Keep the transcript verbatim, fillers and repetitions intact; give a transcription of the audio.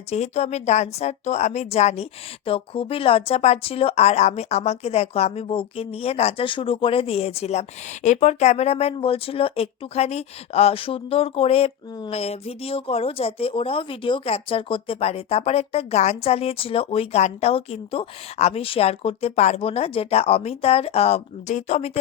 যেহেতু আমি ডান্সার তো আমি জানি, তো খুবই লজ্জা পাচ্ছিল। আর আমি আমাকে দেখো, আমি বউকে নিয়ে নাচা শুরু করে দিয়েছিলাম। এরপর ক্যামেরাম্যান বলছিল একটুখানি সুন্দর করে ভিডিও করো যাতে ওরাও ভিডিও ক্যাপচার করতে পারে। তারপর একটা গান চালিয়েছিল, ওই গানটাও কিন্তু আমি শেয়ার করতে পারবো না, যেটা অমিতার, যেহেতু অমিতের।